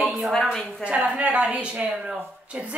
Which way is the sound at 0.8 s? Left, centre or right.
Right.